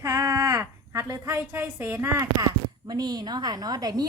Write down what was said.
ค่ะ หัดฤทัยชัยเสนาค่ะมื้อนี้เนาะค่ะเนาะได้มี